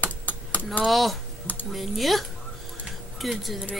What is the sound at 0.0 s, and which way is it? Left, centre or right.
Computer keyboard, left.